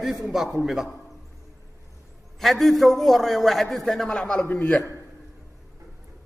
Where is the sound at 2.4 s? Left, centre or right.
Centre.